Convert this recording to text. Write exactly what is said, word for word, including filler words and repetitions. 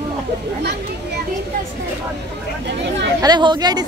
अरे हो गया।